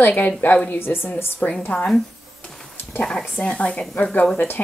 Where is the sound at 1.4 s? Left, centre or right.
Left.